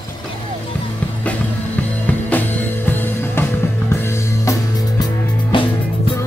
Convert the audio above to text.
(no speech)